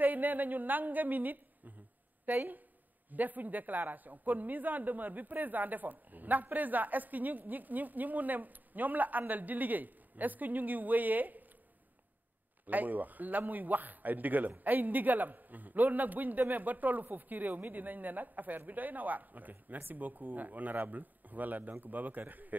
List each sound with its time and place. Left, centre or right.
0.0 s a man's voice: right
12.6 s a man's voice: right